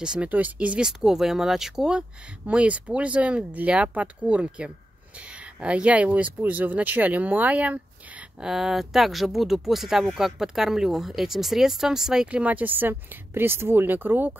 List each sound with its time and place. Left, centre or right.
0.0 s speech: centre
0.3 s speech: right
0.7 s speech: centre
2.4 s speech: right
8.4 s speech: centre
12.3 s speech: right